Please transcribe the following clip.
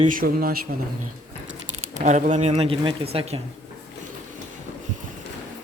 Yürüyüş yolunu aşmadan diyor. Arabaların yanına girmek yasak yani.